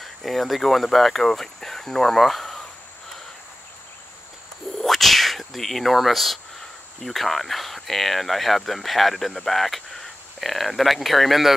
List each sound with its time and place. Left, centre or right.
0.0 s speech: centre
4.7 s a sound: centre
7.0 s speech: centre